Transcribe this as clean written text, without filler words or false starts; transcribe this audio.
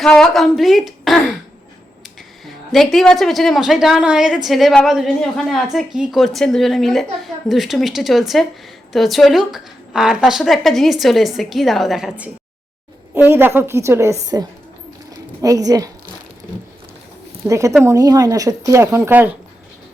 খাওয়া কমপ্লিট। দেখতেই পাচ্ছ পেছনে মশারি টানানো হয়ে গেছে, ছেলে বাবা দুজনেই ওখানে আছে, কি করছেন দুজনে মিলে, দুষ্টু মিষ্টি চলছে, তো চলুক। আর তার সাথে একটা জিনিস চলে এসছে, কি দাঁড়াও দেখাচ্ছি। এই দেখো কি চলে এসছে, এই যে দেখে তো মনেই হয় না সত্যি এখনকার।